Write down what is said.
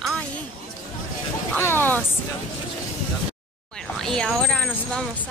Ay, vamos. Bueno, y ahora nos vamos.